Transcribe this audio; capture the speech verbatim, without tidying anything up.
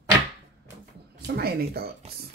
Somebody in their thoughts.